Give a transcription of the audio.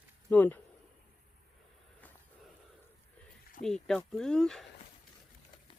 นู่น นี่อีกดอกนึง